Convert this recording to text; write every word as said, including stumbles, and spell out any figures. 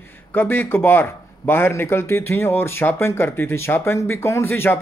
कभी कभार बाहर निकलती थी और शॉपिंग करती थी। शॉपिंग भी कौन सी शॉपिंग?